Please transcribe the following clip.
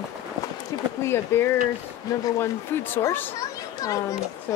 Typically a bear's number one food source. So.